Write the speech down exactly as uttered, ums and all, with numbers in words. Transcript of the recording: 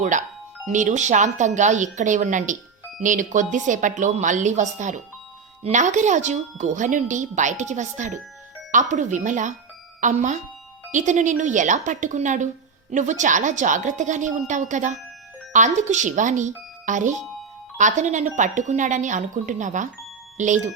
కూడా. మీరు శాంతంగా ఇక్కడే ఉండండి. నేను కొద్దిసేపట్లో మళ్ళీ వస్తాను. నాగరాజు గుహ నుండి బయటికి వస్తాడు. అప్పుడు విమల, అమ్మా, ఇతను నిన్ను ఎలా పట్టుకున్నాడు? నువ్వు చాలా జాగ్రత్తగానే ఉంటావు కదా. అందుకు శివాని, అరే, అతను నన్ను పట్టుకున్నాడని అనుకుంటున్నావా? లేదు.